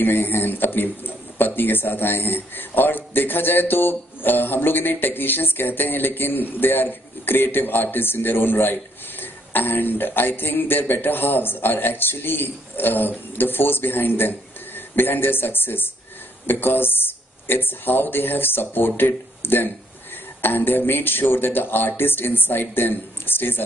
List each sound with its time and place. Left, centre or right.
0.0 s a man's voice: left